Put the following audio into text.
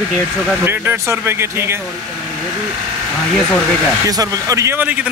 150 का, 150 रुपये के, ठीक है। ये भी, हाँ, ये 100 रुपये का है। ये 100 रुपये। और ये वाली कितने?